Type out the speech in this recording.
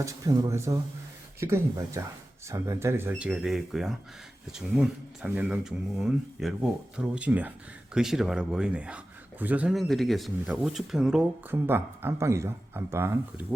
좌측편으로 해서 키큰 신발장 3단짜리 설치가 되어 있고요. 중문, 3연동 중문 열고 들어오시면 거실이 바로 보이네요. 구조 설명드리겠습니다. 우측편으로 큰 방, 안방이죠. 안방. 그리고